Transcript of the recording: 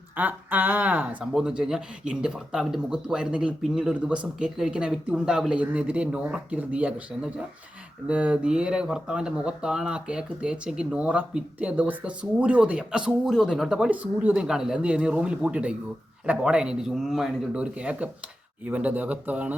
ആ ആ സംഭവം എന്ന് വെച്ച് കഴിഞ്ഞാൽ എന്റെ ഭർത്താവിന്റെ മുഖത്തുമായിരുന്നെങ്കിൽ പിന്നീട് ഒരു ദിവസം കേക്ക് കഴിക്കാൻ ആ വ്യക്തി ഉണ്ടാവില്ല എന്നെതിരെ നോറയ്ക്കെതിരെ ദിയ കൃഷ്ണൻ. എന്ന് വെച്ചാൽ ദിയയുടെ ഭർത്താവിന്റെ മുഖത്താണ് ആ കേക്ക് തേച്ചെങ്കിൽ നോറ പിറ്റേ ദിവസത്തെ സൂര്യോദയം, ആ സൂര്യോദയം അടുത്ത പാടി സൂര്യോദയം കാണില്ല. എന്ത് ചെയ്യുന്നു? റൂമിൽ പൂട്ടിയിട്ടേക്കോ? എടാ പോടാ, എണീറ്റ് ചുമ്മാ എണീറ്റിട്ട് ഒരു കേക്ക് ഇവന്റെ ദേഹത്താണ്.